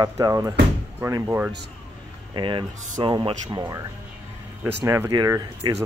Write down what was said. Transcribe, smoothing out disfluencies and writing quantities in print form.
Drop down running boards, and so much more. This Navigator is